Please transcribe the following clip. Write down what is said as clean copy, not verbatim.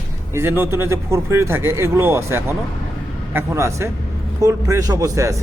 এই যে নতুন যে ফুরফুরি থাকে এগুলোও আছে, এখনো আছে, ফুল ফ্রেশ অবস্থায় আছে।